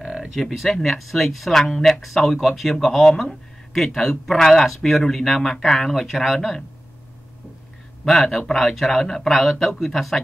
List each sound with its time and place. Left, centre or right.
0.0 s a sound: centre
0.4 s speech: centre
8.0 s speech: centre